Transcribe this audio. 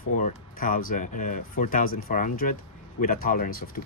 4,400 with a tolerance of 2.